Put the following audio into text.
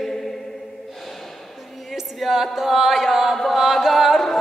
Пресвятая Богородица.